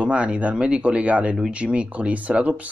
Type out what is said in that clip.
Domani dal medico legale Luigi Miccolis l'autopsia.